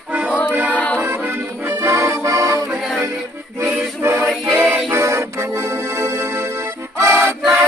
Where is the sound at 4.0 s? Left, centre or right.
Right.